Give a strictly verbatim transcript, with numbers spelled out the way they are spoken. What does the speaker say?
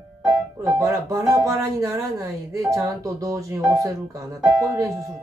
これがバラバラバラにならないでちゃんと同時に押せるかなって、こういう練習する。